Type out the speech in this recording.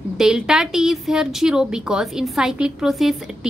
Delta T is here 0 because in cyclic process T